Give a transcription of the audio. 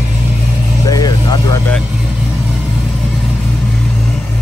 Stay here. I'll be right back.